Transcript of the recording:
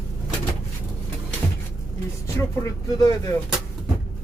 이 스티로폴을 뜯어야 돼요.